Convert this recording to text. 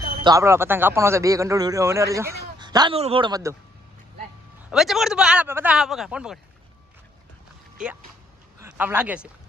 તો આપણો પતંગ કાપવાનો છે, બે કંટ્રોલ વિડીયો બને રહેજો. લાવ, મેં ઓલું ભોળો મત દો. વચ્ચે પકડ તું, આ પતંગ. હા, પકડ, ફોન પકડ. એ આમ લાગે છે.